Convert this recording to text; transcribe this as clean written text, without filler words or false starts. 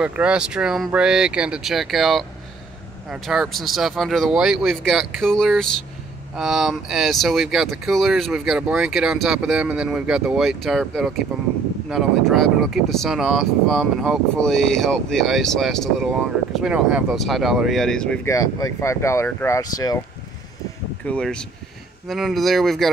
Quick restroom break and to check out our tarps and stuff. Under the white, we've got coolers. And so we've got the coolers, we've got a blanket on top of them, and then we've got the white tarp that'll keep them not only dry, but it'll keep the sun off of them and hopefully help the ice last a little longer, because we don't have those high dollar Yetis. We've got like $5 garage sale coolers. And then under there we've got